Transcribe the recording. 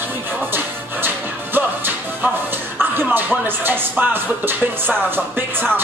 Look, I get my runners S5s with the bin signs. I'm big time.